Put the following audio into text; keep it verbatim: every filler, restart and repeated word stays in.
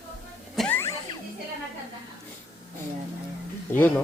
Ayan, ayan. Ayun, oh.